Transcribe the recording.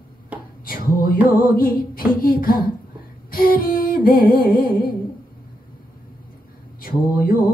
조용히 비가 내리네. 조용.